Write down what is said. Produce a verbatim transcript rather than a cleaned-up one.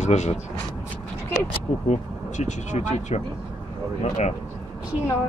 Držati. Čakaj. Uhu, či, či, či, či, či. No, evo. Kino.